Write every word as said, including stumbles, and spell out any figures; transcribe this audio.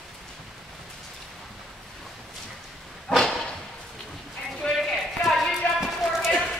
And do it again. John, you jump before him.